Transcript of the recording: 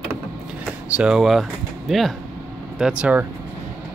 So yeah, that's our